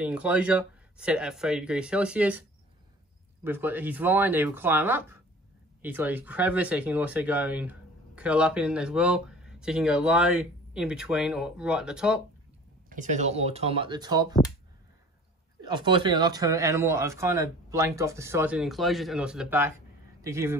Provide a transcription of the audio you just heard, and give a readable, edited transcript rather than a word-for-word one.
The enclosure set at 30 degrees Celsius. We've got his vine that he will climb up. He's got his crevice that he can also go and curl up in as well. So he can go low, in between, or right at the top. He spends a lot more time at the top. Of course, being a nocturnal animal, I've kind of blanked off the sides of the enclosures and also the back to give him